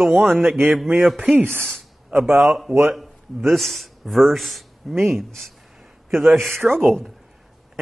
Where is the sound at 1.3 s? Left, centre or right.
Right.